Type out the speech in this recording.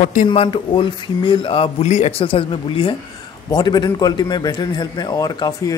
14 month old female bully, XL size में बुली है। बहुत ही बेहतरीन क्वालिटी में, बेहतरीन हेल्थ में और काफ़ी।